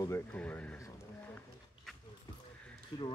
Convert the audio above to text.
Little bit cooler in this one. To the